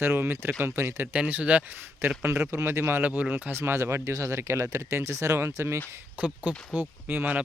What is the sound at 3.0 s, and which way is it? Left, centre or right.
Speech, right.